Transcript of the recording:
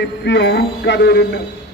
প্রিয় অহংকারের।